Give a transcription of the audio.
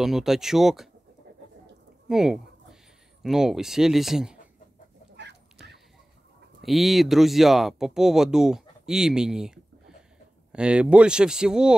Он утачок. Ну, новый селезень. И, друзья, по поводу имени. Больше всего